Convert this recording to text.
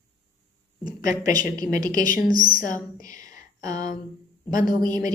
Blood pressure की medications बंद हो गई हैं मेरी।